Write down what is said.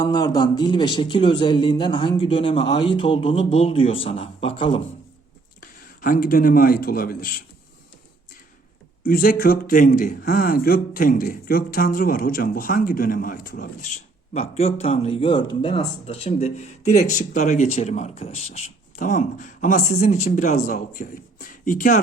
Alanlardan dil ve şekil özelliğinden hangi döneme ait olduğunu bul diyor sana. Bakalım. Hangi döneme ait olabilir? Üze kök tengri. Ha, gök tengri. Gök tanrı var hocam. Bu hangi döneme ait olabilir? Bak, gök tanrıyı gördüm. Ben aslında şimdi direkt şıklara geçerim arkadaşlar. Tamam mı? Ama sizin için biraz daha okuyayım. İki.